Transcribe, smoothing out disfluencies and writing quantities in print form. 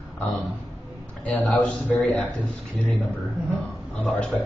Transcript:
And I was just a very active community member on the RSPAC.